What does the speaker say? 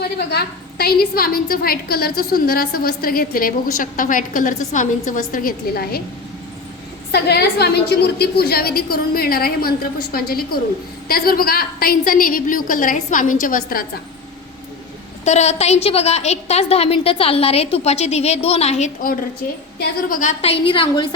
मध्ये बघा, ताईंनी स्वामींचं व्हाईट कलरचं सुंदर असं वस्त्र घेतलेलं आहे. बघू शकता, व्हाईट कलरचं स्वामींचं वस्त्र घेतलेलं आहे. सगळ्यांना स्वामींची मूर्ती पूजाविधी करून मिळणार आहे, मंत्र पुष्पांजली करून. त्याचबरोबर बघा, ताईंचा navy blue colour आहे स्वामींच्या वस्त्राचा. तर ताईंचे बघा, 1 तास 10 मिनिटं चालणारे तुपाचे दिवे दोन आहेत ऑर्डरचे. त्याचबरोबर बघा, ताईंनी रांगोळी.